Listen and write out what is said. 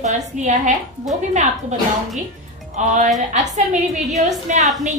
Purse लिया है वो भी मैं आपको बताऊंगी। और अक्सर मेरी वीडियोस में आपने